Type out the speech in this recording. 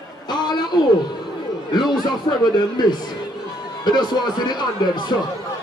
All of who lose a friend with them miss. I just want to see the hand them, sir.